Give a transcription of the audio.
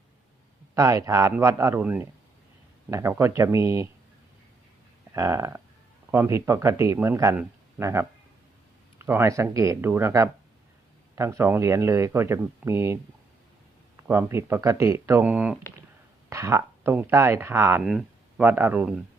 ใต้ฐานวัดอรุณเนี่ย นะครับ ก็จะมี ความผิดปกติเหมือนกันนะครับ ก็ให้สังเกตดูนะครับ ทั้งสองเหรียญเลยก็จะมี ความผิดปกติตรงใต้ฐานวัดอรุณ